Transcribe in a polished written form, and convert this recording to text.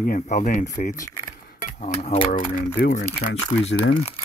Again, Paldean Fates. I don't know how well we're going to do. We're going to try and squeeze it in.